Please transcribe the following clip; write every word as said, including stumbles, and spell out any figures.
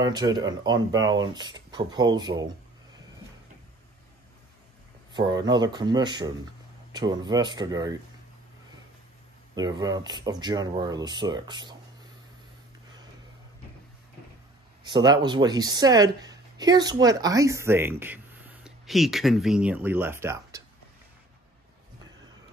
An unbalanced proposal for another commission to investigate the events of January the sixth. So that was what he said. Here's what I think he conveniently left out.